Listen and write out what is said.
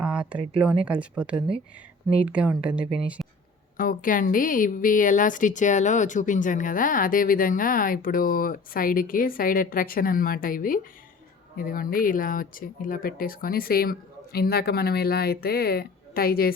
ఆ థ్రెడ్లోనే కలిసిపోతుంది, నీట్గా ఉంటుంది ఫినిషింగ్. ఓకే అండి, ఇవి ఎలా స్టిచ్ చేయాలో చూపించాను కదా, అదే విధంగా ఇప్పుడు సైడ్కి సైడ్ అట్రాక్షన్ అనమాట ఇవి. ఇదిగోండి ఇలా వచ్చి ఇలా పెట్టేసుకొని సేమ్ ఇందాక మనం ఎలా అయితే టై చేసి.